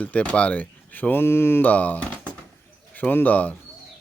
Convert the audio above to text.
ফেলতে পারে। সুন্দর সুন্দর।